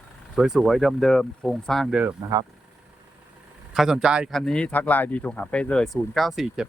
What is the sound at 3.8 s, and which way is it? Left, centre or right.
Speech, centre.